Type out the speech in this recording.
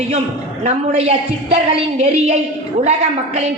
நம்முடைய சித்தர்களின் நெறியை உலக மக்களின்.